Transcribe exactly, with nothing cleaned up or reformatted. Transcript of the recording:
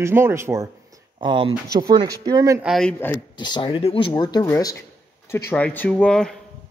Use motors for. Um, so for an experiment, I, I decided it was worth the risk to try to uh,